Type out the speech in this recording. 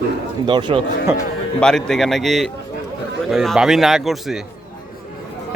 দর্শক, বাড়ির থেকে নাকি ওই ভাবি না করছে।